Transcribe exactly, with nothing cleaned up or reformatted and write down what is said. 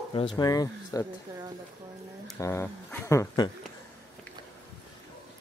Rosemary, is that Just around the corner. Uh,